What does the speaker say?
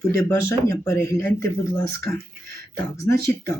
Буде бажання, перегляньте, будь ласка. Так, значить так.